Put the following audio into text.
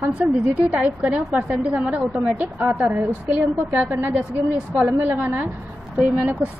हम सिर्फ डिजिट ही टाइप करें और परसेंटेज हमारा ऑटोमेटिक आता रहे। उसके लिए हमको क्या करना है, जैसे कि मुझे इस कॉलम में लगाना है तो ये मैंने कुछ